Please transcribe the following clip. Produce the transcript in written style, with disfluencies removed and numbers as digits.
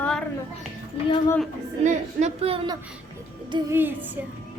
Гарно. Я вам не, напевно, дивіться.